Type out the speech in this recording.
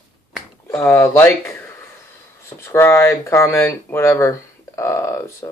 Like, subscribe, comment, whatever. So.